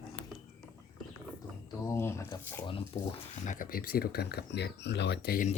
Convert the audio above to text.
ตรงๆ นะครับ ขอนำปู่นะครับ เอฟซีทุกท่านครับ เดี๋ยวเราใจเย็น